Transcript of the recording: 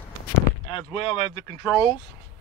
as well as the controls.